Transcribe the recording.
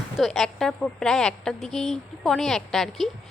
তো একটা প্রায় একটার দিকেই, 12:45 আর কি।